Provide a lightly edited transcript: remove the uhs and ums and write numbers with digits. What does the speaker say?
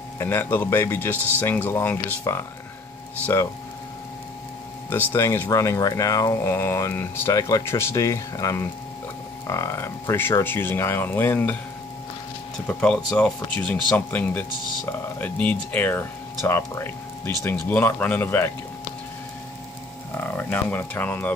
And that little baby just sings along just fine. So this thing is running right now on static electricity, and I'm pretty sure it's using IonWind to propel itself, or it's using something that's it needs air to operate. These things will not run in a vacuum. Right now I'm going to turn on the